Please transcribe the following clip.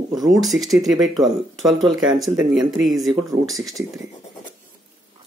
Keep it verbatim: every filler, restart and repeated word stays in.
Root sixty-three by twelve. twelve twelve cancel, then N three is equal to root sixty-three.